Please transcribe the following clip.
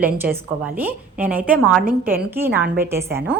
Blend చేసుకోవాలి. నేనైతే morning 10కి నానబెట్టేశాను.